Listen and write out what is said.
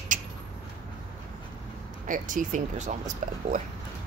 I got two fingers on this bad boy.